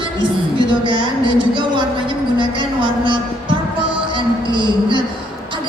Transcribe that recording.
Manis gitu kan, dan juga warnanya menggunakan warna purple and pink. Nah, ada